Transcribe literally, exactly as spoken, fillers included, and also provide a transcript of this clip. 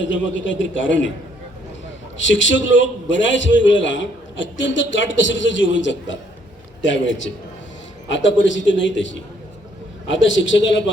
त्याच्यामागे काहीतरी कारण आहे. शिक्षक लोक बऱ्याच वेळेला अत्यंत काटकसरीचं जीवन जगतात त्यावेळेचे. आता परिस्थिती नाही तशी. आता शिक्षकाला.